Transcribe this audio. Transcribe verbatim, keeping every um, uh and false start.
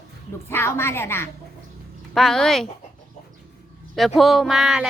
ลูกเช้ามาแล้วนะ ป้าเอ้ยเดี๋ยวโพมาแล้ว.